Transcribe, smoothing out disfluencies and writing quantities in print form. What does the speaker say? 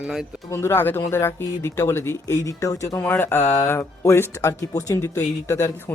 নয়। তো বন্ধুরা, আগে তোমাদের আর কি দিকটা বলে দিই। এই দিকটা হচ্ছে তোমার ওয়েস্ট আর কি, পশ্চিম দিক। তো এই দিকটাতে আর কি।